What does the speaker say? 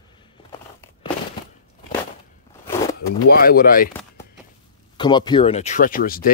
And why would I come up here in a treacherous day?